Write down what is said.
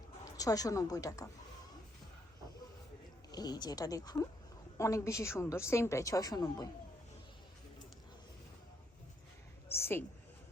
690 টাকা। এই যে এটা দেখুন, অনেক বেশি সুন্দর, same price 690, same.